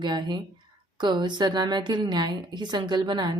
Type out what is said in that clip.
आहे. क. सरनाम्यातील न्याय ही संकल्पना.